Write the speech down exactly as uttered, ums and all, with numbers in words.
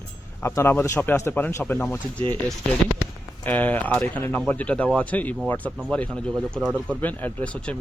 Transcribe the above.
আপনারা আমাদের শপে আসতে পারেন। শপের নাম হচ্ছে J S trading. আর এখানে নাম্বার যেটা দেওয়া আছে, imo WhatsApp number, এখানে যোগাযোগ করে অর্ডার করবেন। অ্যাড্রেস হচ্ছে।